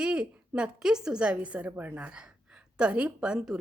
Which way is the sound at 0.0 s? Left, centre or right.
Centre.